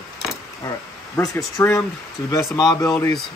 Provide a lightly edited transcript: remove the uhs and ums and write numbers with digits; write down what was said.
All right, brisket's trimmed to the best of my abilities.